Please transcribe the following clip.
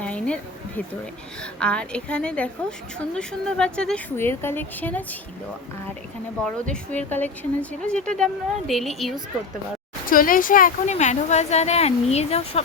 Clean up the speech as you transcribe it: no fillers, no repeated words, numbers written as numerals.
9-এর ভেতরে। আর এখানে দেখো সুন্দর সুন্দর বাচ্চাদের শুয়ের কালেকশানও ছিল, আর এখানে বড়দের শুয়ের কালেকশানও ছিল, যেটা আমরা ডেলি ইউজ করতে পারবো। চলে এসো এখনই ম্যাডো বাজারে আর নিয়ে যাও সব।